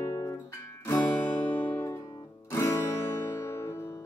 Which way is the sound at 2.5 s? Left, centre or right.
Left.